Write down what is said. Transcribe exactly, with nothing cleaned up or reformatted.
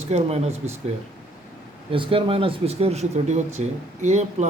Square minus B square. A square minus B square সূত্রটি হচ্ছে এ plus.